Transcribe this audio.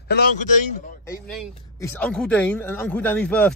Hello, Uncle Dean. Evening. It's Uncle Dean and Uncle Danny's birthday.